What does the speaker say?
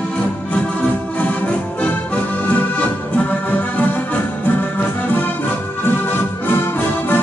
(no speech)